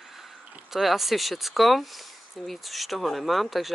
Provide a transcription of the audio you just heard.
To je asi všecko, víc už toho nemám, takže